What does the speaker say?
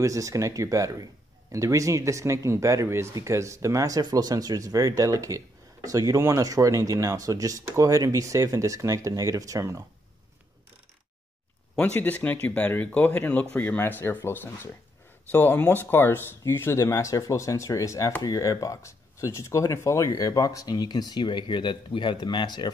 Is disconnect your battery. And the reason you're disconnecting your battery is because the mass airflow sensor is very delicate, so you don't want to short anything out. So just go ahead and be safe and disconnect the negative terminal. Once you disconnect your battery, go ahead and look for your mass airflow sensor. So on most cars, usually the mass airflow sensor is after your airbox. So just go ahead and follow your airbox, and you can see right here that we have the mass airflow.